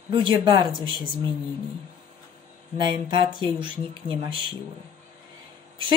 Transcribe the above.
Ludzie bardzo się zmienili. Na empatię już nikt nie ma siły.